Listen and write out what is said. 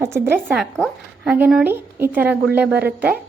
ಹಚ್ಚಿದ್ರೆ ಸಾಕು. ಹಾಗೆ ನೋಡಿ, ಈ ಥರ ಗುಳ್ಳೆ ಬರುತ್ತೆ.